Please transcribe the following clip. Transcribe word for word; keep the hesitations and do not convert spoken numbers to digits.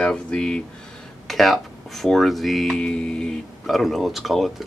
Have the cap for the, I don't know, let's call it the